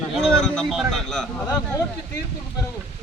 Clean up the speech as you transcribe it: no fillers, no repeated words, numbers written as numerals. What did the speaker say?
போன வாரம் நம்ம வந்தாங்களா? அதான் கோர்ட்டு தீர்ப்புக்கு பிறகு.